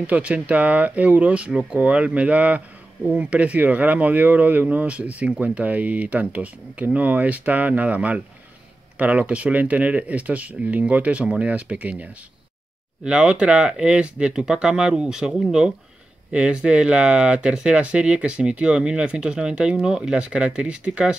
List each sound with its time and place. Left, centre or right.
0.0 s speech: right